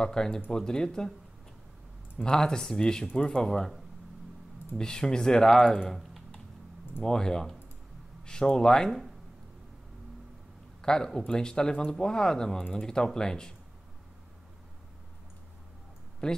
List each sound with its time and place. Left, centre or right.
0.0 s speech: centre
2.2 s speech: centre
3.2 s speech: left
3.4 s speech: centre
5.8 s typing: centre
7.0 s speech: centre
10.8 s speech: centre
16.2 s speech: centre